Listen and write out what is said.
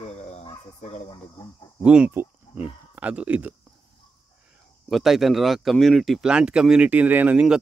ಸಸ್ಯಗಳ ಒಂದು ಗುಂಪು. ಗುಂಪು. ಅದು ಇದು ಗೊತ್ತಾಯ್ತೇನ್ರ? Community, plant community ಅಂದರೆ ಏನು ನಿಂಗೆ?